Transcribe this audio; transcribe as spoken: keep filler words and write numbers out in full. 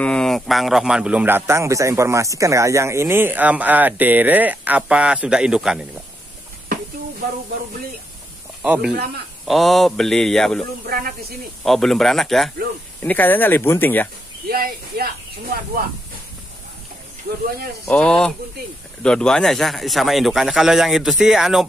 Bang Rohman belum datang, bisa informasikan nggak yang ini um, uh, dere apa sudah indukan ini, Pak? Itu baru baru beli. belum Oh, beli. Lama. Oh, beli ya, belum. Belum beranak di sini. Oh, belum beranak ya? Belum. Ini kayaknya lebih bunting ya? Iya, iya, semua dua. Dua-duanya Oh. bunting. Dua-duanya ya sama indukannya. Kalau yang itu sih anu.